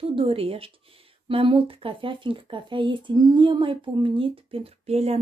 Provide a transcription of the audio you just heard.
Tu dorești mai mult cafea, fiindcă cafea este nemaipomenit pentru pielea.